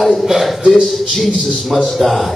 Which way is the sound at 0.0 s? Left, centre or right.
Centre.